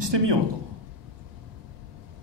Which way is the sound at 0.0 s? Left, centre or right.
Right.